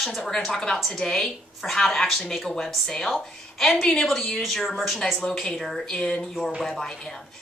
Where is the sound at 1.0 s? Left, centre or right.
Centre.